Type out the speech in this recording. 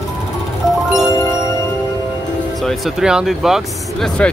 So it's a 300 bucks. Let's try